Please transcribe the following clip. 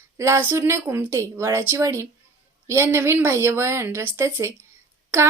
लासुर्णे कुमठे वडाचीवाडी या नवीन बाह्यवळण रस्त्याचे काम.